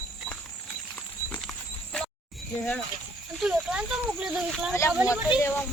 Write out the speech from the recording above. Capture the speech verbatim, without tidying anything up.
તું એકલાને તો મોકલ્યો તો એકલાને ખબર નહીં પડતી. લેવા.